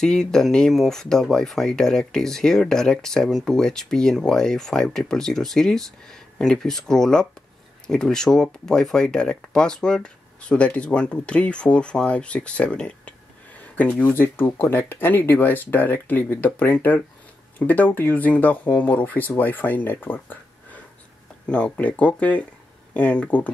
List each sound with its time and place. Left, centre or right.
0.0 s speech: centre; by 20.8 s left
21.5 s speech: centre